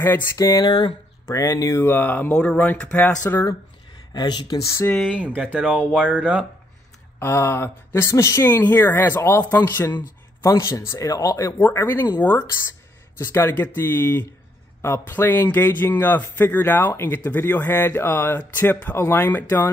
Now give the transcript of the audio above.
Head scanner, brand new motor run capacitor. As you can see, we've got that all wired up. This machine here has all functions. Everything works. Just got to get the play engaging figured out and get the video head tip alignment done.